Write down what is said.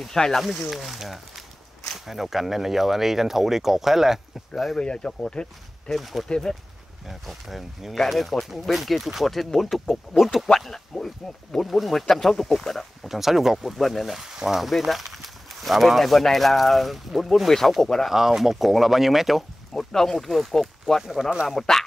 Sai lắm chứ. Yeah. Cái đầu cành này là giờ anh đi tranh thủ đi cột hết lên. Đấy, bây giờ cho cột hết, thêm cột thêm hết. Yeah, cột thêm cái đây cột bên kia chú cột thêm 40 cục, 40 quận, mỗi 4 4 160 cục rồi đó. 160 cục. Một vườn này này. Wow. Ở bên đó. Bên này vườn này là 4 4 16 cục rồi đó. À, một cuộn là bao nhiêu mét chú? Một đâu một cục quận của nó là một tạ.